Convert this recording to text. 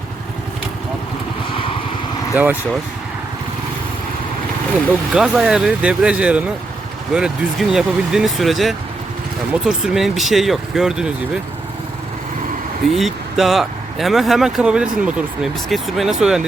Yavaş yavaş. Bakın o gaz ayarı, debriyaj ayarını böyle düzgün yapabildiğiniz sürece yani motor sürmenin bir şeyi yok. Gördüğünüz gibi. İlk daha hemen hemen kapabilirsiniz motoru sürmeyi. Bisiklet sürmeyi nasıl öğrendiniz?